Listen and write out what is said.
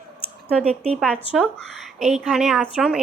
তো দেখতেই পাচ্ছ এইখানে আশ্রম।